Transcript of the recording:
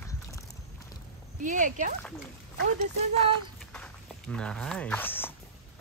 ये है क्या? Oh, this is our Nice.